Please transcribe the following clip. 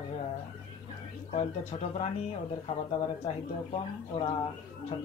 Coil তো ছোট প্রাণী, ওদের খাবার দাবারের চাহিদাও কম, ওরা।